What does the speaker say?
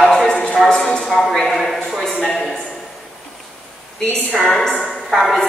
Vouchers and charter schools operate under a choice mechanism. These terms, privatization.